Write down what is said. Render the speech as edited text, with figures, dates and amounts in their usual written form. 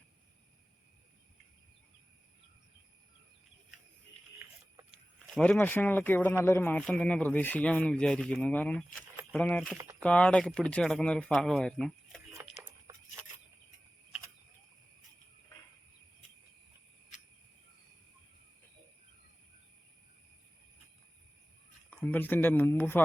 വരും വർഷങ്ങളിലൊക്കെ ഇവിടെ നല്ലൊരു മാറ്റം തന്നെ പ്രതീക്ഷിക്കാമെന്ന് വിചാരിക്കുന്നു. കാരണം ഇവിടെ നേരത്തെ കാടൊക്കെ പിടിച്ച് കിടക്കുന്ന ഒരു ഭാഗമായിരുന്നു. അമ്പലത്തിന്റെ മുമ്പ്.